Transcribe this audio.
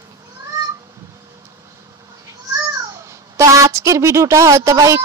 তো আজকের ভিডিওটা হয়তো বা।